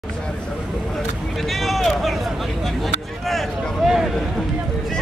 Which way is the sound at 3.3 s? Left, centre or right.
Centre.